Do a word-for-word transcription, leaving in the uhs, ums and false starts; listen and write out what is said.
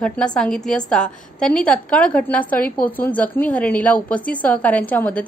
घटना सांगितली असता त्यांनी तत्काळ घटनास्थळी पोहोचून जखमी हरिणीला उपस्थित सहकाऱ्यांच्या मदतीने.